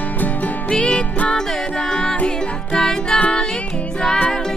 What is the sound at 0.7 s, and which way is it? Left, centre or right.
Music, left.